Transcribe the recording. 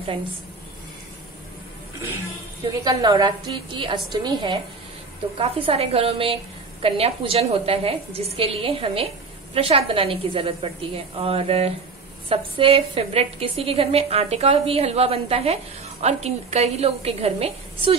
Friends, क्योंकि कल नवरात्रि की अष्टमी है तो काफी सारे घरों में कन्या पूजन होता है, जिसके लिए हमें प्रसाद बनाने की जरूरत पड़ती है। और सबसे फेवरेट किसी के घर में आटे का भी हलवा बनता है और कई लोगों के घर में सूजी।